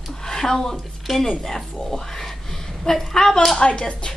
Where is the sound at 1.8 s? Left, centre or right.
Left.